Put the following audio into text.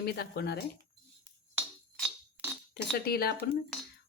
मी दाखवणार आहे. त्यासाठी हिला आपण